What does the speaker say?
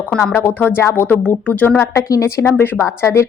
যখন আমরা কোথাও যাবো তো বুট্টুর জন্য একটা কিনেছিলাম, বেশ বাচ্চাদের।